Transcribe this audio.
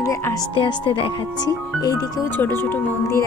আস্তে আস্তে দেখাচ্ছি। এইদিকেও ছোট ছোট মন্দির।